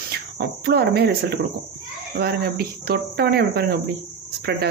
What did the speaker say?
அவ்வளோ அருமையாக ரிசல்ட் கொடுக்கும். பாருங்க, அப்படி தொட்டோடனே அப்படி பாருங்கள், அப்படி ஸ்ப்ரெட்.